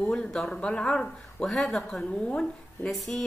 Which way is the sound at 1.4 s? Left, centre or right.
Centre.